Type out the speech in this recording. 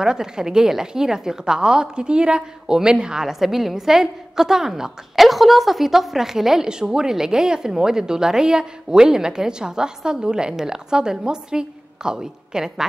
الخارجية الأخيرة في قطاعات كتيرة، ومنها على سبيل المثال قطاع النقل. الخلاصة في طفرة خلال الشهور اللي جاية في المواد الدولارية، واللي ما كانتش هتحصل لولا أن الاقتصاد المصري قوي. كانت معاكم.